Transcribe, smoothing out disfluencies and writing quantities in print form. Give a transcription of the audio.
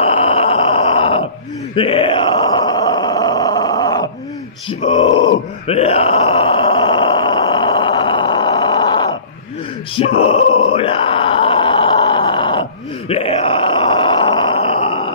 Ja! Schwuler! Schwuler! Ja!